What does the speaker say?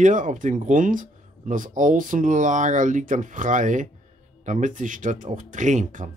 Hier auf dem Grund und das Außenlager liegt dann frei, damit sich das auch drehen kann.